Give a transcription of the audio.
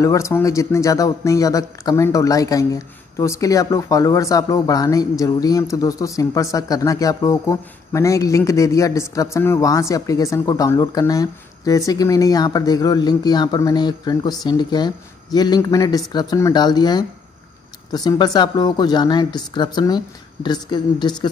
Followers होंगे जितने ज़्यादा उतने ही ज़्यादा कमेंट और लाइक आएंगे। तो उसके लिए आप लोग फॉलोअर्स आप लोग बढ़ाने ज़रूरी हैं। तो दोस्तों सिंपल सा करना कि आप लोगों को मैंने एक लिंक दे दिया डिस्क्रिप्शन में, वहाँ से एप्लीकेशन को डाउनलोड करना है। तो जैसे कि मैंने यहाँ पर देख रहे हो लिंक यहाँ पर मैंने एक फ्रेंड को सेंड किया है, ये लिंक मैंने डिस्क्रिप्शन में डाल दिया है। तो सिंपल सा आप लोगों को जाना है डिस्क्रिप्शन में,